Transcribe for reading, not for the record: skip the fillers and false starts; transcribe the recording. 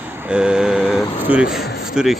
W których